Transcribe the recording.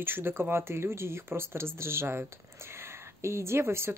Чудаковатые люди их просто раздражают. И девы все.